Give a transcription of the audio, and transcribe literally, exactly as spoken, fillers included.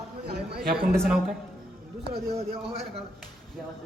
ह्या कुंडाचं नाव काय? दुसरा देव देवा बाहेर काढ.